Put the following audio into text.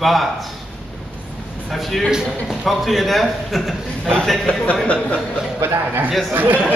But have you talked to your dad? Are you taking it for him? ก็ได้นะ Yes.